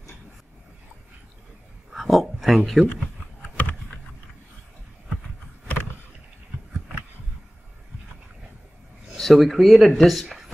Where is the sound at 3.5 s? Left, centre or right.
Left.